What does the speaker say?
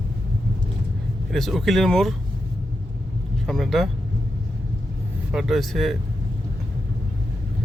এটা হচ্ছে উকিলের মোড়, সামনেটা। হচ্ছে।